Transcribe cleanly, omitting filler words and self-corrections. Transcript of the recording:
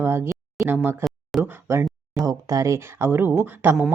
ನಮ್ಮ ಕವಿಗಳು ವರ್ಣಿಸ್ತಾ ಹೋಗ್ತಾರೆ. ಅವರು ತಮ್ಮ.